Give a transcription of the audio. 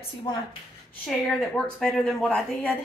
You want to share that works better than what I did?